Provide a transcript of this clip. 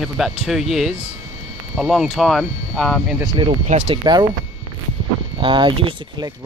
Here for about 2 years, a long time, in this little plastic barrel, used to collect.